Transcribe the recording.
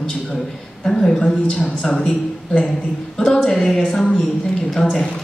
住佢，等佢可以長壽啲、靚啲。好多謝你嘅心意，thank you，多謝。